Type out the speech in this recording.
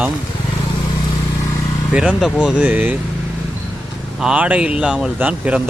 பிறந்தபோது ஆடை இல்லாமல் தான் பிறந்தோம்.